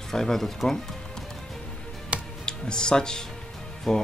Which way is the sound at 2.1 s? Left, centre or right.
Right.